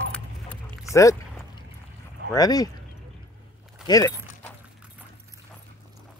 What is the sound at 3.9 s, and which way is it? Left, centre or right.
Keys jangling, centre.